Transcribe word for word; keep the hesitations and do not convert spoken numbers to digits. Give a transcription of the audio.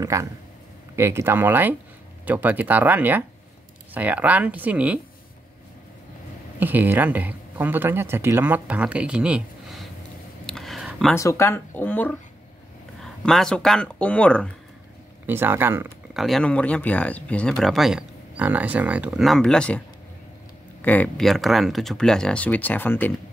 Oke, kita mulai. Coba kita run ya. Saya run di sini. Ini heran deh, komputernya jadi lemot banget kayak gini. Masukkan umur. Masukkan umur. Misalkan kalian umurnya bias-, biasanya berapa ya? Anak S M A itu enam belas ya. Oke, biar keren tujuh belas ya, sweet seventeen.